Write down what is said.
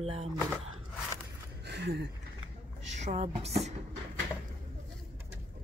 Mula. Shrubs.